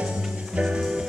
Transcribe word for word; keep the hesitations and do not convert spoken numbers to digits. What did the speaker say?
(no speech)